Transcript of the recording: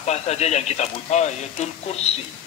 Apa saja yang kita butuhkan? Ayatul Kursi.